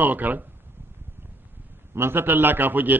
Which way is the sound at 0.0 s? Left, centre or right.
Right.